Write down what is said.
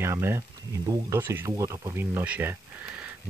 I dosyć długo to powinno się